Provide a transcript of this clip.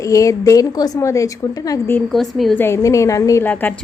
దేనికోసమో తెచ్చుకుంటే నాకు దీనికోసం యూజ్ అయింది. నేను అన్నీ ఇలా ఖర్చు.